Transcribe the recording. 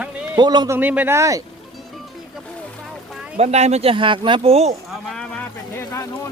ปุ๊ลงตรงนี้ไม่ได้ บันไดมันจะหักนะปุ๊ เอามาไปเทศบ้านนู้น